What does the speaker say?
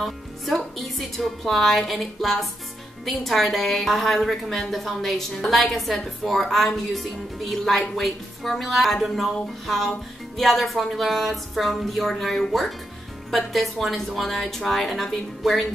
So easy to apply and it lasts the entire day. I highly recommend the foundation. Like I said before, I'm using the lightweight formula. I don't know how the other formulas from The Ordinary work, but this one is the one that I tried and I've been wearing.